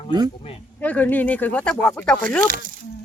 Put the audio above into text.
เอ้ยคือนี่คือเขาตะบอกว่าเจ้าก็ลืม